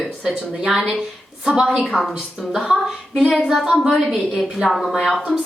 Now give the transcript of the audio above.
Saçımda. Yani sabah yıkanmıştım daha. Bilerek zaten böyle bir planlama yaptım.